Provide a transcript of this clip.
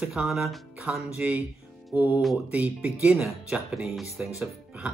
Katakana, kanji, or the beginner Japanese thing, so perhaps